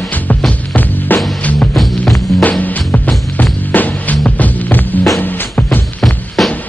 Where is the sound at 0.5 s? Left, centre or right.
Left.